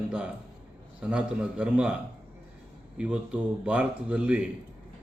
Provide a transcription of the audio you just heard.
ಅಂತ ಸನಾತನ ಧರ್ಮ ಇವತ್ತು ಭಾರತದಲ್ಲಿ.